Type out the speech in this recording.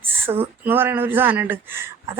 എന്ന് പറയുന്ന ഒരു സാധനമുണ്ട്. അത്.